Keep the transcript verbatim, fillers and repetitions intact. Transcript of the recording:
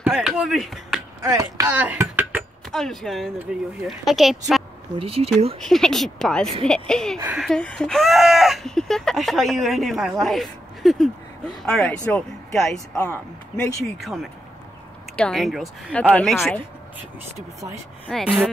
Alright, well, alright, uh, I'm just gonna end the video here. Okay, bye. So, what did you do? I just paused it. I thought you ended my life. Alright, so, guys, um, make sure you comment. And Done. girls, uh, make Okay, hi. sure, stupid flies. Alright, time.